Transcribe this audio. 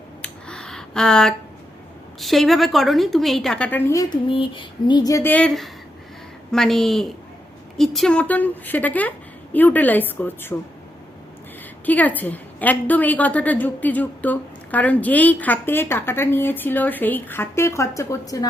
সেইভাবে করনি। তুমি এই টাকাটা নিয়ে তুমি নিজেদের মানে ইচ্ছে মতন সেটাকে ইউটিলাইজ করছো, ঠিক আছে? একদম এই কথাটা যুক্তিযুক্ত, কারণ যেই খাতে টাকাটা নিয়েছিল সেই খাতে খরচা করছে না।